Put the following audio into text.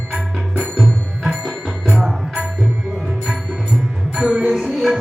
हा. तुळशी.